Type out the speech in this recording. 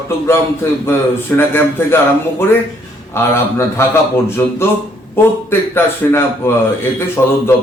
চট্টগ্রাম সেনা ক্যাম্প থেকে আরম্ভ করে আর আপনার ঢাকা পর্যন্ত প্রত্যেকটা সেনা এতে সদর।